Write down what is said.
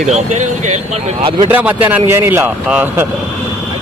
ಇದು. ಬೇರೆಯವ್ರಿಗೆ ಹೆಲ್ಪ್ ಮಾಡಬೇಕು. ಅದು ಬಿಟ್ರೆ ಮತ್ತೆ ನನಗೇನಿಲ್ಲ.